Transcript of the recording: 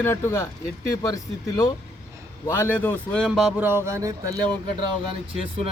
ఎట్టి పరిస్థితిలో వాళ్ళేదో సోయం బాపురావు కానీ తల్లె వెంకట్రావు కానీ చేస్తున్నారు.